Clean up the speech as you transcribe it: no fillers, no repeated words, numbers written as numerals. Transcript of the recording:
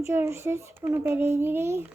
Görürsünüz, bunu belə eləyirik.